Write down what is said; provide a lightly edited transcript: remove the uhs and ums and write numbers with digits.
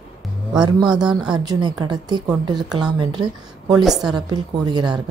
வர்மா தான் அர்ஜுனை கடத்தி கொன்றிருக்கலாம் என்று போலீஸ் தரப்பில் கூறுகிறார்கள்.